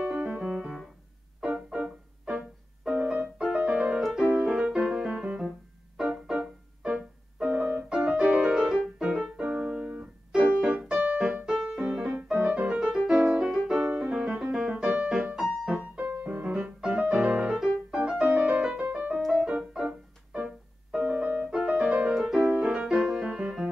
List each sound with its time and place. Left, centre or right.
0.0 s keyboard: right
0.6 s keyboard: centre
1.5 s music: centre
4.0 s music: centre
8.5 s piano: centre
10.6 s music: centre
16.0 s music: right
19.2 s music: centre
21.0 s music: right